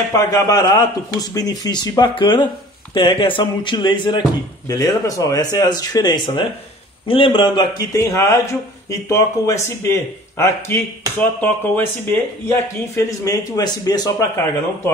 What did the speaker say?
Pagar barato, custo-benefício e bacana, pega essa Multilaser aqui, beleza, pessoal? Essa é a diferença, né? E lembrando, aqui tem rádio e toca USB. Aqui só toca USB e aqui, infelizmente, o USB é só para carga, não toca.